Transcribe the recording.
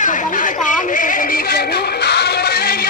ஜல்லிக்கட்டு ஆரம்பித்துக் கொண்டிருக்கிறது.